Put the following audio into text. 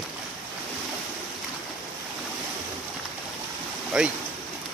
はい。